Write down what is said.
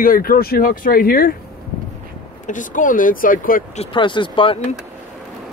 You got your grocery hooks right here. And just go on the inside quick, just press this button.